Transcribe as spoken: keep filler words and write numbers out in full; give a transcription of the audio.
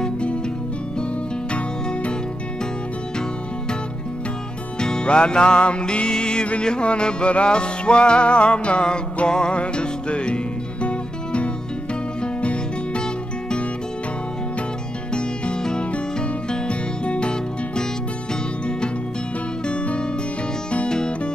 Right now I'm leaving you, honey, but I swear I'm not going to stay.